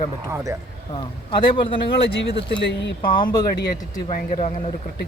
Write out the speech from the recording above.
പറ്റും. അതെ. അതേപോലെ തന്നെ നിങ്ങളെ ജീവിതത്തിൽ ഈ പാമ്പ് കടിയേറ്റിട്ട് ഭയങ്കര അങ്ങനെ ഒരു ക്രിട്ടിക്കൽ